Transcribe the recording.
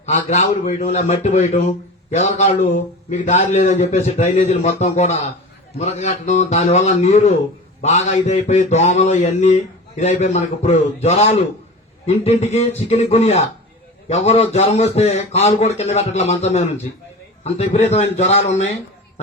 ఆ గ్రావులు పోయడం, లేదా మట్టి పోయడం, ఎదరకాళ్ళు మీకు దారి లేదని చెప్పేసి డ్రైనేజీలు మొత్తం కూడా మురకగట్టడం, దానివల్ల నీరు బాగా ఇదైపోయి దోమలు ఇవన్నీ ఇదైపోయి మనకు ఇప్పుడు జ్వరాలు ఇంటింటికి చికెన్ గునియా, ఎవరో జ్వరం వస్తే కాలు కూడా కింద పెట్టట్లే మంచం మీద నుంచి, అంత విపరీతమైన జ్వరాలు ఉన్నాయి.